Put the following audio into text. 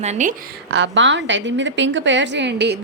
అండి. బాగుంటాయి. దీని మీద పింక్ పేర్ చేయండి.